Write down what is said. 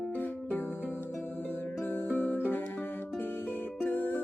You look happy.